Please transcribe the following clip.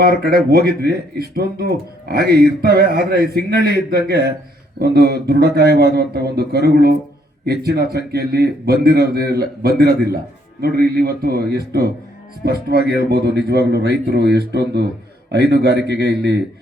ಕಡೆ ಹೋಗಿದ್ವಿ, ಇಷ್ಟೊಂದು ಹಾಗೆ ಇರ್ತವೆ. ಆದ್ರೆ ಸಿಂಗನಹಳ್ಳಿ ಇದ್ದಂಗೆ ಒಂದು ದೃಢಕಾಯವಾದಂಥ ಒಂದು ಕರುಗಳು ಹೆಚ್ಚಿನ ಸಂಖ್ಯೆಯಲ್ಲಿ ಬಂದಿರೋದಿಲ್ಲ. ನೋಡ್ರಿ, ಇಲ್ಲಿ ಇವತ್ತು ಎಷ್ಟು ಸ್ಪಷ್ಟವಾಗಿ ಹೇಳ್ಬೋದು, ನಿಜವಾಗ್ಲೂ ರೈತರು ಎಷ್ಟೊಂದು ಹೈನುಗಾರಿಕೆಗೆ ಇಲ್ಲಿ.